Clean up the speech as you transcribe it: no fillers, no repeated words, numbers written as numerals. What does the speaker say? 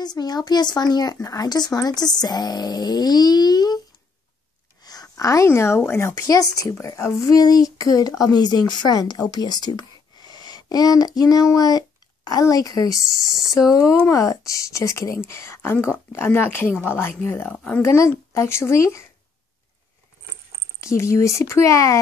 It's me, LPS Fun here, and I just wanted to say I know an LPSTuber, a really good, amazing friend, LPSTuber. And you know what? I like her so much. Just kidding. I'm not kidding about liking her though. I'm gonna actually give you a surprise.